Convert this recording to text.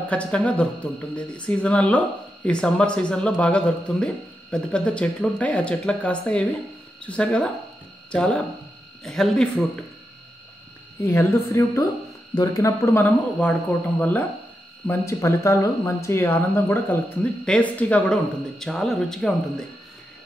ఖచ్చితంగా దొరుకుతుంటుంది. ఇది సీజనల్లో, ఈ సమ్మర్ సీజన్లో బాగా దొరుకుతుంది. పెద్ద పెద్ద చెట్లు ఉంటాయి, ఆ చెట్లకు కాస్తాయి ఇవి. చూసారు కదా, చాలా హెల్దీ ఫ్రూట్. ఈ హెల్దీ ఫ్రూట్ దొరికినప్పుడు మనము వాడుకోవటం వల్ల మంచి ఫలితాలు, మంచి ఆనందం కూడా కలుగుతుంది. టేస్టీగా కూడా ఉంటుంది, చాలా రుచిగా ఉంటుంది.